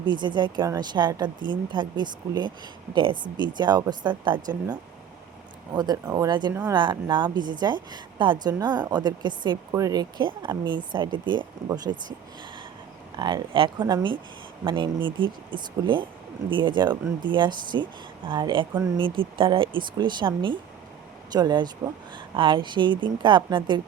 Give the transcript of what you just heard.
ভিজে যায়, কেননা সারাটা দিন থাকবে স্কুলে, ড্রেস ভিজা অবস্থা, তার জন্য ওরা যেন না ভিজে যায় তার জন্য ওদেরকে সেভ করে রেখে আমি সাইডে দিয়ে বসেছি। আর এখন আমি মানে নিধির স্কুলে দিয়ে আসছি। আর এখন নিধির তারা স্কুলের সামনেই চলে আসবো। আর সেই দিনকা আপনাদের।